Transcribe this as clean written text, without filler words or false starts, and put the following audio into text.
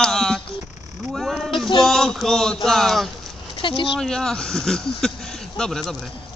Głęboko tak. Kręcisz? Moja. Dobre, dobre.